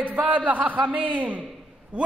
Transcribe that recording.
ועד לחכמים.